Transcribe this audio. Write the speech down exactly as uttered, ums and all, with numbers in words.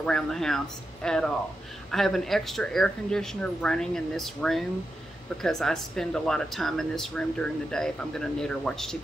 Around the house at all. I have an extra air conditioner running in this room because I spend a lot of time in this room during the day if I'm gonna knit or watch T V.